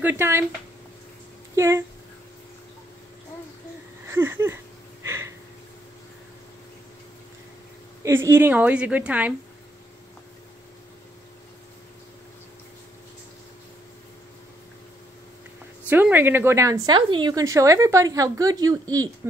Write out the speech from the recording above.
Good time? Yeah. Is eating always a good time? Soon we're going to go down south and you can show everybody how good you eat.